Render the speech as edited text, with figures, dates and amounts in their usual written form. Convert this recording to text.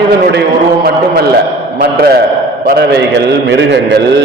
மனிதனுடைய உருவம் மட்டுமல்ல, மற்ற பறவைகள், மிருகங்கள்.